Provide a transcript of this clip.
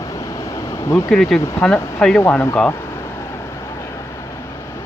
물길을 저기 팔려고 하는가?